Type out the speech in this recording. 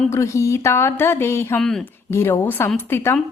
గృహీతార్ధదేహం గిరౌ సంస్థితం.